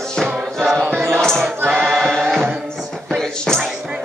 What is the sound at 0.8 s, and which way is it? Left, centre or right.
Music, right.